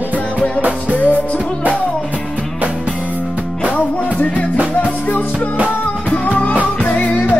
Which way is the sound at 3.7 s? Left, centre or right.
Left.